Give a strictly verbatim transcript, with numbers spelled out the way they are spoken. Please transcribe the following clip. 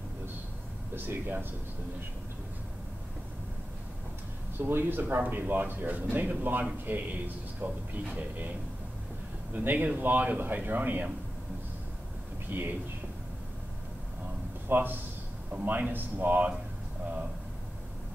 This acetic acid is the initial too. So we'll use the property of logs here. The negative log of K A is just called the P K A. The negative log of the hydronium is the pH, um, plus a minus log uh,